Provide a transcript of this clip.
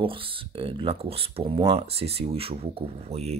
Force de la course pour moi, c'est ces 8 chevaux que vous voyez.